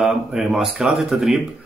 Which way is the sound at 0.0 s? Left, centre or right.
Centre.